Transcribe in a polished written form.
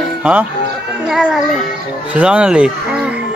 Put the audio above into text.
हाँ? शहजान अली।